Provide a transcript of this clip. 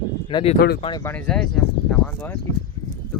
નદી થોડું પાણી પાણી જાય છે, એમ કાંઈ વાંધો નથી. તો.